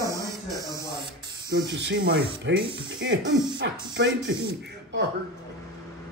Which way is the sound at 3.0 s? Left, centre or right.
Right.